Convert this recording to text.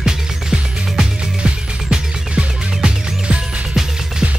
(no speech)